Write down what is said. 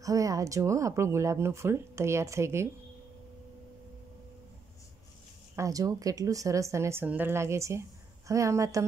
હવે આ જુઓ, આપણું ગુલાબનું ફૂલ તૈયાર થઈ ગયું. આ જુઓ, કેટલું સરસ અને સુંદર લાગે છે. હવે આમાં તમે